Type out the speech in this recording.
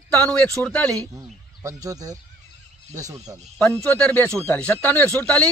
97147. 75247. 75247, 97147.